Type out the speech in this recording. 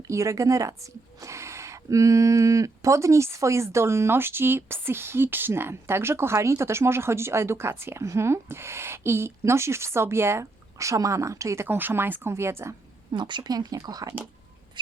I regeneracji. Podnieś swoje zdolności psychiczne. Także, kochani, to też może chodzić o edukację. I nosisz w sobie szamana, czyli taką szamańską wiedzę. No przepięknie, kochani.